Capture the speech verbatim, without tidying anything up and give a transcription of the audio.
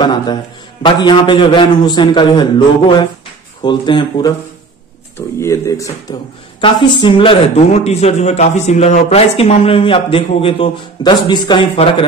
बनाता है। बाकी यहाँ पे जो वैन हुसैन का जो है लोगो है, खोलते हैं पूरा तो ये देख सकते हो काफी सिमिलर है दोनों टी शर्ट जो है काफी सिमिलर है। और प्राइस के मामले में भी आप देखोगे तो दस बीस का ही फर्क।